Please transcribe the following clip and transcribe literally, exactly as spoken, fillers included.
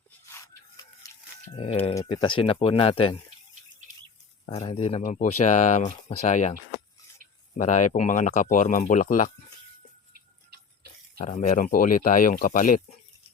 Eh, pitasin na po natin para hindi naman po siya masayang. Marami pong mga nakapormang bulaklak. Para meron po ulit tayong kapalit.